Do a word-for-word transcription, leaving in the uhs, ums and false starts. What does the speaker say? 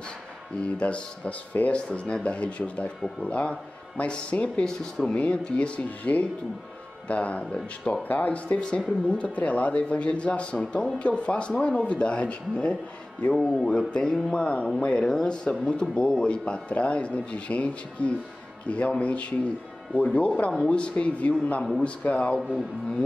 E das, das festas, né, da religiosidade popular, mas sempre esse instrumento e esse jeito da, de tocar esteve sempre muito atrelado à evangelização. Então o que eu faço não é novidade, né? Eu, eu tenho uma, uma herança muito boa aí para trás, né, de gente que, que realmente olhou para a música e viu na música algo muito